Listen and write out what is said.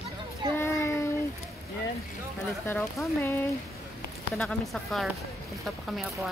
Okay. Alis na raw kami. Ito na kami sa car. Punta pa kami.